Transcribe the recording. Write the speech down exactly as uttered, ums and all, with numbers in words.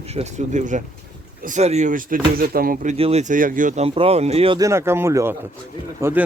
Ще сюди вже Сергійович тоді вже там оприділиться, як його там правильно. І один акумулятор. Один.